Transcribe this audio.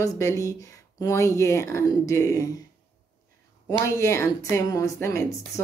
Just barely 1 year and 1 year and 10 months. Then my son.